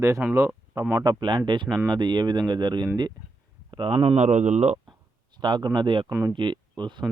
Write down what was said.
దేశంలో టమాటా ప్లాంటేషన్ అన్నది ఏ విధంగా జరిగింది, రానున్న రోజుల్లో స్టాక్ అన్నది ఎక్కడి నుంచి వస్తుంది.